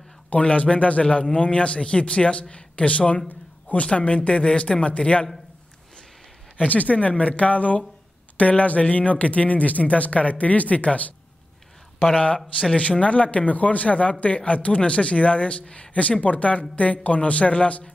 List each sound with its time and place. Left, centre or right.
0.3 s a man's voice: left
6.7 s speech: left
12.5 s a man's voice: left